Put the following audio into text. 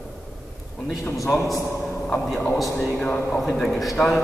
Und nicht umsonst haben die Ausleger auch in der Gestalt